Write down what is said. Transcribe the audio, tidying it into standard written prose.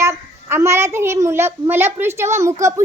आम्हाला तर हे मलपृष्ठ व मुखपृष्ठ.